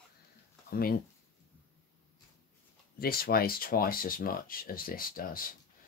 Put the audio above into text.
I mean, this weighs twice as much as this does.